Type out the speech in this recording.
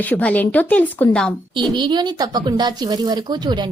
శుభాలేంటో తెలుసుకుందాం. ఈ వీడియోని తప్పకుండా చివరి వరకు చూడండి.